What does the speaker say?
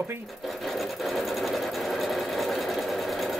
Copy.